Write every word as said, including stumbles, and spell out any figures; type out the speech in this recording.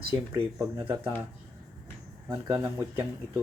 Siyempre, pag natatangan ka ng mutyang ito.